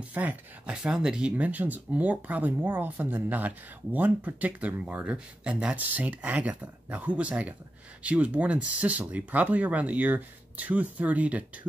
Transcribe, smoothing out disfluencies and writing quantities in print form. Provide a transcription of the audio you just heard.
In fact, I found that he mentions probably more often than not, one particular martyr, and that's Saint Agatha. Now, who was Agatha? She was born in Sicily, probably around the year 230 to